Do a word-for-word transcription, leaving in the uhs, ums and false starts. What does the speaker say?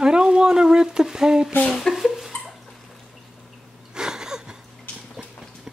I don't want to rip the paper.